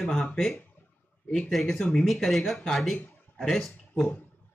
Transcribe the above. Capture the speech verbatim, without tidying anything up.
वहां पे एक तरीके से वो मिमिक करेगा कार्डियक अरेस्ट को।